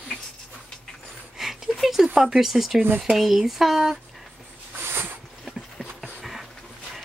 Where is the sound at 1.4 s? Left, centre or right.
Centre.